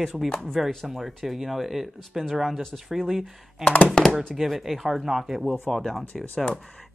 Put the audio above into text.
Case will be very similar too. You know, it spins around just as freely, and if you were to give it a hard knock, it will fall down too. So